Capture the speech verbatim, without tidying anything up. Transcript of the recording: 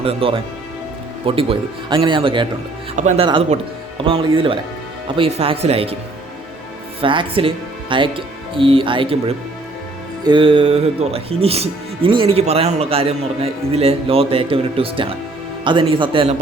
എന്താ പറയുക, പൊട്ടിപ്പോയത്. അങ്ങനെ ഞാൻ അത് കേട്ടിട്ടുണ്ട്. അപ്പോൾ എന്താ അത് പോട്ടെ. അപ്പോൾ നമ്മൾ ഇതിൽ വരാം. അപ്പോൾ ഈ ഫാക്സിൽ അയക്കും. ഫാക്സിൽ അയക്ക ഈ അയക്കുമ്പോഴും എന്താ പറയുക, ഇനി ഇനി എനിക്ക് പറയാനുള്ള കാര്യം എന്ന് പറഞ്ഞാൽ ഇതിലെ ലോകത്തെ ഏറ്റവും വലിയ ട്വിസ്റ്റാണ്. അതെനിക്ക് സത്യമല്ല.